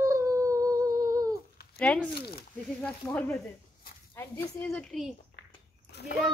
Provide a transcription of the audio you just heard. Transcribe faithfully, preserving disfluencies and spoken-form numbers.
Friends, this is my small brother and this is a tree.